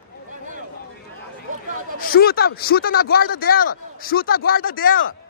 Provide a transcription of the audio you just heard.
Chuta, chuta na guarda dela. Chuta a guarda dela.